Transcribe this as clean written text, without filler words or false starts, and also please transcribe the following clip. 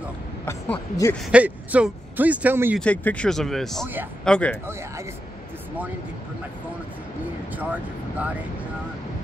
Hey, so please tell me you take pictures of this. Oh yeah. Okay. Oh yeah. I just this morning didn't bring my phone. I needed a charge. I forgot it. You know.